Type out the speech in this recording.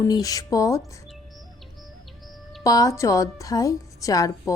19 পদ, 5 অধ্যায় 4 পদ।